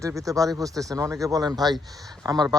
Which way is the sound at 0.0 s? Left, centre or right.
Right.